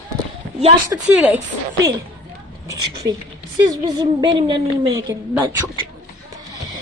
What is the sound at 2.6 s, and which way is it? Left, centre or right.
A woman's voice, centre.